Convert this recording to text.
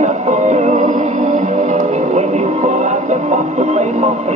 When you pull out the box of rainbow.